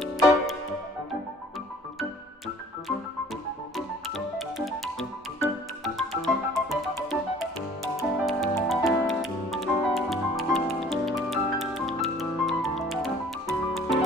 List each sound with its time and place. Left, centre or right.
3.7 s music: centre